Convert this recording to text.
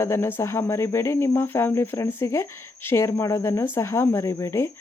ಅದನ್ನು ಸಹ ಮರಿಬೇಡಿ. ನಿಮ್ಮ ಫ್ಯಾಮಿಲಿ ಫ್ರೆಂಡ್ಸಿಗೆ ಶೇರ್ ಮಾಡೋದನ್ನು ಸಹ ಮರಿಬೇಡಿ.